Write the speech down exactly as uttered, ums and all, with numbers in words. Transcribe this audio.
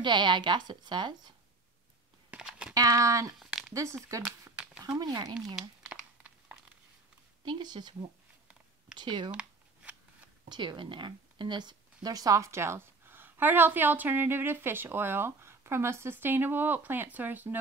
Day, I guess it says. And this is good. For, how many are in here? I think it's just one, two. Two in there. And this, they're soft gels. Heart healthy alternative to fish oil from a sustainable plant source. No.